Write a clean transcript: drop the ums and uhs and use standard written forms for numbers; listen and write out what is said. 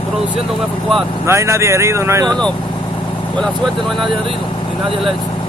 Produciendo un F4. No hay nadie herido, no hay No, no. Por la suerte no hay nadie herido, ni nadie leso.